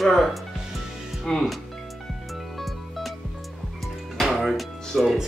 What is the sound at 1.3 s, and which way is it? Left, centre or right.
Speech, centre.